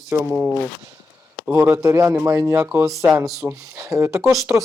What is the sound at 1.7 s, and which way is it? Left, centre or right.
Speech, right.